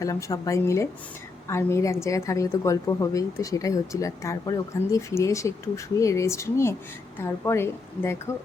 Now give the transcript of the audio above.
সবাই মিলে। আর মেয়েরা এক জায়গায় থাকলে তো গল্প হবেই, তো সেটাই হচ্ছিলো। আর তারপরে ওখান দিয়ে ফিরে এসে একটু শুয়ে রেস্ট নিয়ে তারপরে দেখো।